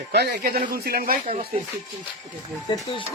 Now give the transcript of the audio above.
কে যেন গুনছিলেন ভাই? 33।